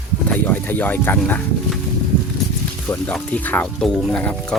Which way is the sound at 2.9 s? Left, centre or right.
Centre.